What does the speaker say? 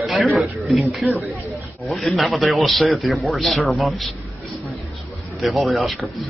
Pure, being pure. Well, isn't that what they always say at the award ceremonies? They hold the Oscar.